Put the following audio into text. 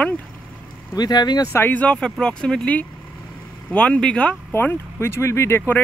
With having a size of approximately 1 bigha pond, which will be